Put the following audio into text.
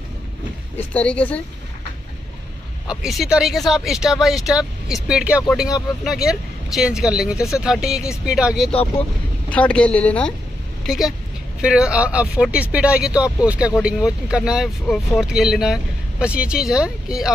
इस तरीके से। अब इसी तरीके से आप step by step speed के अकॉर्डिंग आप अपना गियर चेंज कर लेंगे। जैसे 30 की स्पीड आ गई तो आपको थर्ड गियर ले लेना है, ठीक है। फिर अब 40 स्पीड आएगी तो आपको उसके अकॉर्डिंग वो करना है, फोर्थ गियर लेना है। बस ये चीज़ है कि।